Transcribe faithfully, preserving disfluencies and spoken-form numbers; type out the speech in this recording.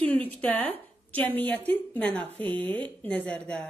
Bütünlükdə cəmiyyətin mənafeyi nəzərdə.